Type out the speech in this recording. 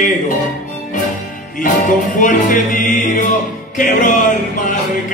Y con fuerte tiro quebró el mar.